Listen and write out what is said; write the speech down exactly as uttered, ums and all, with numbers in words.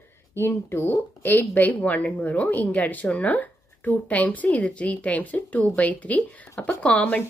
into eight by ஒன்னு வரும். இங்கே அடிச்சோம்னா டூ டைம்ஸு, இது three times, two by three. அப்போ காமன்.